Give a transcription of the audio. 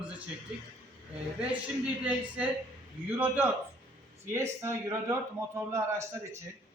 Çektik. Ve şimdi de ise Euro 4, Fiesta Euro 4 motorlu araçlar için.